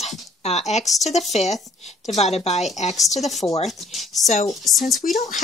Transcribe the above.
x to the fifth divided by x to the fourth. So since we don't